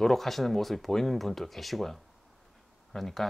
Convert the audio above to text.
노력하시는 모습이 보이는 분도 계시고요. 그러니까.